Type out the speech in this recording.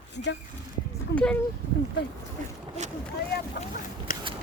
진짜? 빨리.